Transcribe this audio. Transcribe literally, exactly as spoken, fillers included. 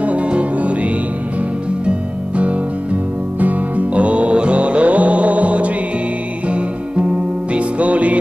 Mugurind. Orologii.